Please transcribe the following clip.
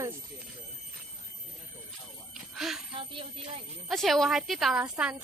而且我还跌倒了3。